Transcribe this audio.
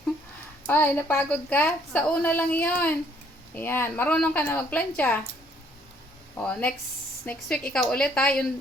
Ay, napagod ka? Sa una lang yon. Ayan, marunong ka na magplantsa. Oh, next week ikaw ulit ha. Yung